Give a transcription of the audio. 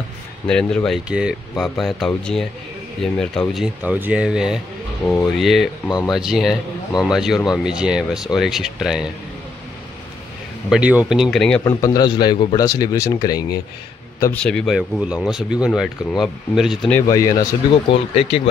नरेंद्र भाई के पापा हैं, ताऊ जी हैं, ये मेरे ताऊ जी आए हुए हैं। और ये मामा जी हैं, मामा जी और मामी जी हैं बस, और एक सिस्टर आए हैं। बड़ी ओपनिंग करेंगे अपन 15 जुलाई को, बड़ा सेलिब्रेशन करेंगे। तब सभी भाइयों को बुलाऊंगा, सभी को इनवाइट करूंगा। मेरे जितने भाई हैं ना, सभी को कॉल एक एक।